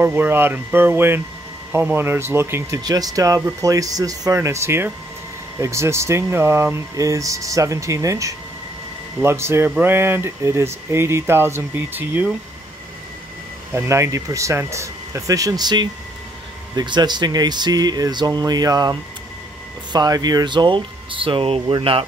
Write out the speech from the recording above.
We're out in Berwyn. Homeowners looking to just replace this furnace here. Existing is 17-inch. Luxaire brand. It is 80,000 BTU and 90% efficiency. The existing AC is only 5 years old, so we're not